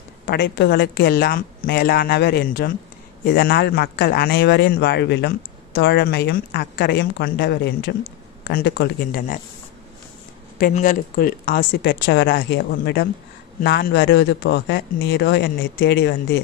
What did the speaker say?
படைப்புகளுக்கு எல்லாம் மேலானவர் என்றும், இதனால் மக்கள் அனைவரின் வாழ்விலும் தோழமையும் அக்கறையும் கொண்டவர் என்றும் கண்டு கொள்கின்றனர். பெண்களுக்குள் ஆசி பெற்றவராகிய உம்மிடம் நான் வருவது போக நீரோ என்னை தேடி வந்தீர்.